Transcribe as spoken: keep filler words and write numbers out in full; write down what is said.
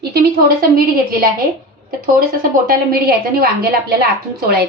इथे मी थोडंसं मीठ घेतलेलं आहे, तर थोडंसं असं बोटाला मीठ घ्यायचं आणि वांग्याला आपल्याला आतून चोळायचं.